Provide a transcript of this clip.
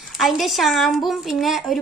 അതിന്റെ ഷാമ്പും പിന്നെ ഒരു